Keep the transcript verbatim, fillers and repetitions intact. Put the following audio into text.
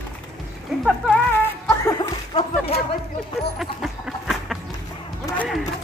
It's a prank! Babayaran niyo po.